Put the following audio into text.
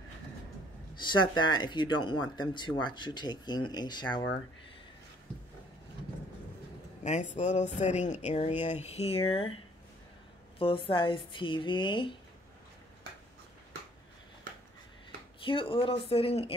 Shut that if you don't want them to watch you taking a shower. Nice little sitting area here. Full-size TV. Cute little sitting